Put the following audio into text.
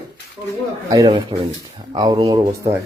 আইরাম একটা minute, hour রুমর অবস্থা।